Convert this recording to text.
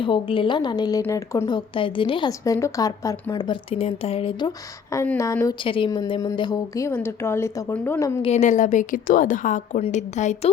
ಹೋಗಲಿಲ್ಲ, ನಾನಿಲ್ಲಿ ನಡ್ಕೊಂಡು ಹೋಗ್ತಾ ಇದ್ದೀನಿ. Husband car park ಮಾಡಿ ಬರ್ತೀನಿ ಅಂತ ಹೇಳಿದರು. ಆ್ಯಂಡ್ ನಾನು ಚೆರಿ ಮುಂದೆ ಮುಂದೆ ಹೋಗಿ ಒಂದು ಟ್ರಾಲಿ ತೊಗೊಂಡು ನಮಗೇನೆಲ್ಲ ಬೇಕಿತ್ತು ಅದು ಹಾಕ್ಕೊಂಡಿದ್ದಾಯಿತು.